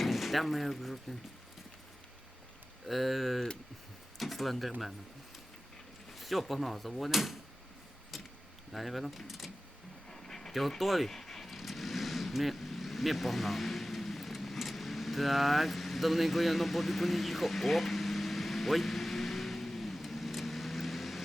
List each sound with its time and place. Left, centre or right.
0.0 s speech: centre
2.8 s speech: centre
6.1 s speech: centre
8.1 s keys jangling: centre
8.7 s speech: centre
10.1 s vehicle: centre
10.5 s speech: centre
11.2 s vehicle: centre
11.5 s vehicle: centre